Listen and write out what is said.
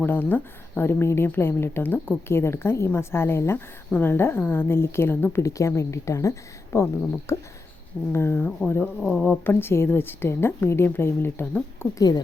കൂടെ ഒന്ന് ഒരു മീഡിയം ഫ്ലെയിമിലിട്ടൊന്ന് കുക്ക് ചെയ്തെടുക്കാം. ഈ മസാലയെല്ലാം നമ്മളുടെ നെല്ലിക്കയിലൊന്ന് പിടിക്കാൻ വേണ്ടിയിട്ടാണ്. അപ്പോൾ ഒന്ന് നമുക്ക് ഓരോ ഓപ്പൺ ചെയ്ത് വെച്ചിട്ട് തന്നെ മീഡിയം ഫ്ലെയിമിലിട്ടൊന്ന് കുക്ക് ചെയ്തെടുക്കാം.